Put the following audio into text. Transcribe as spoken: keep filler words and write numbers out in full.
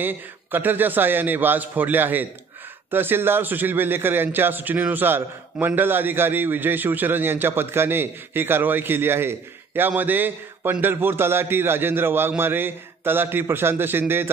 कटरच्या सहाय्याने बाज फोडले आहेत. तहसीलदार सुशील बेलेकर यांच्या सूचनेनुसार मंडल अधिकारी विजय शिवशरण यांच्या पथकाने ही कारवाई केली आहे. यामध्ये पंढरपूर तलाठी राजेंद्र वाघमारे, तलाठी प्रशांत शिंदे.